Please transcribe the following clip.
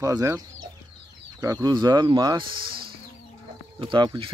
Fazendo, ficar cruzando, mas eu tava com dificuldade.